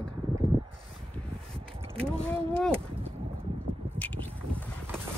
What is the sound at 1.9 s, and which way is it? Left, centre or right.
Speech, centre.